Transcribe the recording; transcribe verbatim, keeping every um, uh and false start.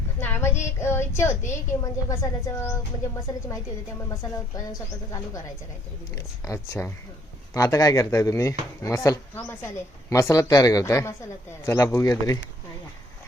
नाही, माझी एक अ, इच्छा होती की म्हणजे मसाल्याचं, म्हणजे मसाल्याची माहिती होती, त्यामुळे मसाला उत्पादन स्वतःचं चालू करायचं काहीतरी बिझनेस. अच्छा, मग आता काय करताय तुम्ही? मसाला? हा, मसाले. मसाला तयार करताय? हा, मसाला तयार. चला बघूया तरी. हा, या.